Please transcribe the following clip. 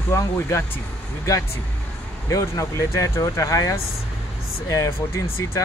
Wangu, we got you. We got you. Leo tunakuletea Toyota Hiace 14 seater.